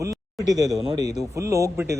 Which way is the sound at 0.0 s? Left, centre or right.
Centre.